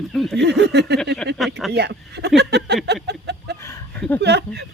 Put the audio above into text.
ขยับ เพื่อ